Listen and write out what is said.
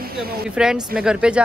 Friends मैं घर पे जा।